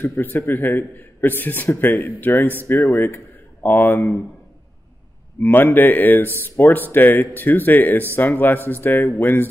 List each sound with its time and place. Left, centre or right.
0.4 s a man's voice: left
5.4 s a man's voice: left